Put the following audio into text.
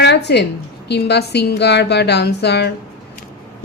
আছেন কিংবা সিঙ্গার বা ডান্সার?